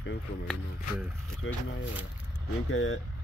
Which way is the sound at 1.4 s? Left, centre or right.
Left.